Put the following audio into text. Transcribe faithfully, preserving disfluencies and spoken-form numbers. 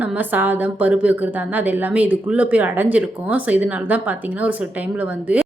நம்ம சாதம் பருப்பு வைக்கிறதா இருந்தால் அது எல்லாமே இதுக்குள்ளே போய் அடைஞ்சிருக்கும். ஸோ இதனால தான் பார்த்தீங்கன்னா ஒரு சில டைமில் வந்து.